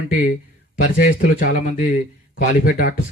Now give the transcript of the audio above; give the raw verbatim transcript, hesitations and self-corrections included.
పరిచయస్తులు చాలామంది qualified doctors.